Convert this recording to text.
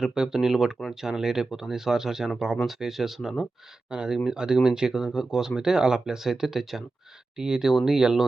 Drip పైప్తో నీళ్ళు పట్టుకోవడానికి చాలా లేట్ అయిపోతుంది. సార్ చాలా ప్రాబ్లమ్స్ ఫేస్ చేస్తున్నాను. దాన్ని అధిగమించే కోసం అయితే అలా ప్లస్ అయితే తెచ్చాను. టీ అయితే ఉంది, ఎల్.